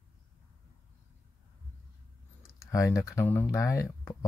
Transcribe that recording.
ហើយនៅក្នុងនឹងដែរ។